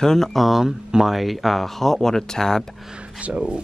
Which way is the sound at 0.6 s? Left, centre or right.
Centre.